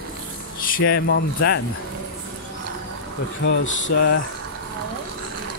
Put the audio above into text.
Shame on them, because.